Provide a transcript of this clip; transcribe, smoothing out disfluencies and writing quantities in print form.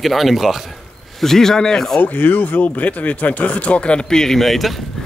In Arnhem brachten. Dus hier zijn echt... En ook heel veel Britten weer zijn teruggetrokken naar de perimeter.